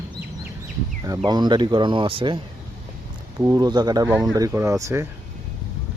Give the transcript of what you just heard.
Boundary করানো আছে, পুরো জায়গাটা বাউন্ডারি করা আছে।